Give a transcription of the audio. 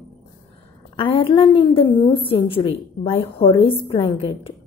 Ireland in the New Century by Horace Plunkett.